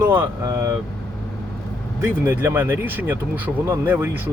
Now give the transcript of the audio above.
Дивне для мене рішення, тому що воно не вирішує.